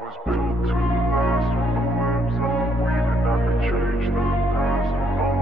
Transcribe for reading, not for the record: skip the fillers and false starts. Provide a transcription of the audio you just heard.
Was built to last with the webs I'm weaving. I could change the past with all.